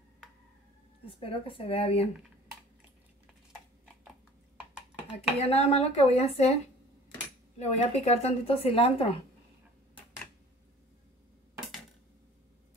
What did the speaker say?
Espero que se vea bien. Aquí ya nada más lo que voy a hacer, le voy a picar tantito cilantro.